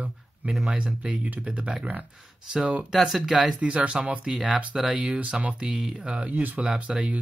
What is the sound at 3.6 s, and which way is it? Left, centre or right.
Speech, right.